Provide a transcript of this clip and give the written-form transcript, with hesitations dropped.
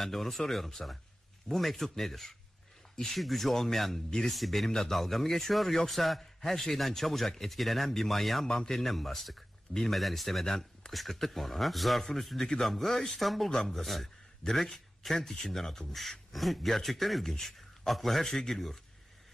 Ben de onu soruyorum sana. Bu mektup nedir? İşi gücü olmayan birisi benimle dalga mı geçiyor, yoksa her şeyden çabucak etkilenen bir manyağın bamteline mi bastık? Bilmeden istemeden kışkırttık mı onu ha? Zarfın üstündeki damga İstanbul damgası. Evet. Demek kent içinden atılmış. Gerçekten ilginç. Akla her şey geliyor.